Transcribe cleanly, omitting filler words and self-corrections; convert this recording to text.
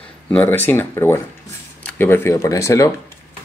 No es resina, pero bueno, yo prefiero ponérselo.